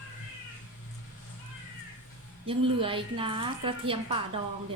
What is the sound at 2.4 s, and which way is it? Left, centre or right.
A woman's voice, centre.